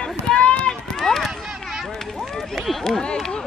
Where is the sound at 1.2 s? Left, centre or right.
Centre.